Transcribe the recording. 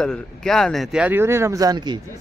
क्या हाल है, तैयारी हो रही है रमज़ान की?